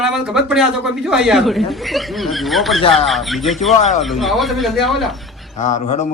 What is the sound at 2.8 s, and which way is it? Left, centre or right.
Speech, centre.